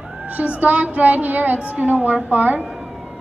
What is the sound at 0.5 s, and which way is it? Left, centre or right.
Speech, right.